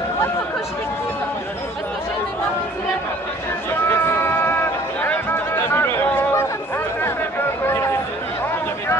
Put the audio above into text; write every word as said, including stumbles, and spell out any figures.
Moi, faut que je l'écrive, parce que j'ai une mémoire visuelle. C'est quoi comme signe?